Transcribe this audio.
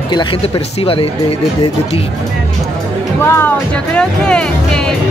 Que la gente perciba de ti? Wow, yo creo que